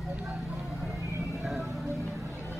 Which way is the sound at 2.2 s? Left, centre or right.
Right.